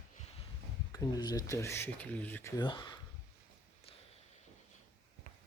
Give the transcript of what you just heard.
Gündüz ledleri şu şekilde gözüküyor.